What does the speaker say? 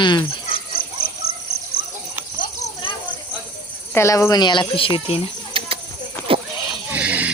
त्याला बघून याला खुशी होती ना.